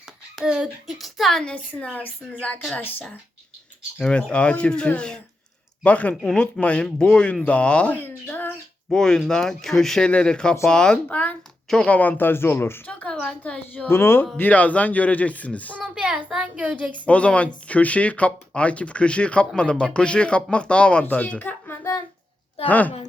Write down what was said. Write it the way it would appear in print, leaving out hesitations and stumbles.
İki tanesini alırsınız arkadaşlar. Evet Akifçik. Oyun böyle. Bakın unutmayın bu oyunda Oyunda bu oyunda köşeleri kapan ben çok avantajlı olur. çok avantajlı Bunu olur. birazdan göreceksiniz. Bunu birazdan göreceksiniz. O zaman köşeyi kap Akif köşeyi kapmadan bak. Köşeyi kapmak daha avantajlı. Köşeyi kapmadan daha Heh.